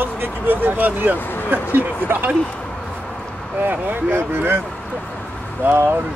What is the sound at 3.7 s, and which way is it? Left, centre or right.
Speech, right.